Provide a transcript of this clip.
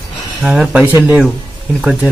నా దగ్గర పైసలు లేవు, నేను కొంచెం.